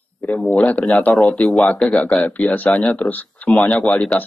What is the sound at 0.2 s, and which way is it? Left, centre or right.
Speech, centre.